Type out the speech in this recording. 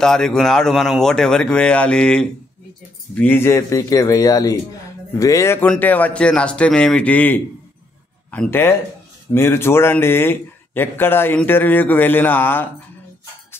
తారీఖు నాడు మనం ఓటు ఎవరికి వేయాలి? బీజేపీకే వేయాలి. వేయకుంటే వచ్చే నష్టం ఏమిటి అంటే, మీరు చూడండి, ఎక్కడ ఇంటర్వ్యూకి వెళ్ళినా.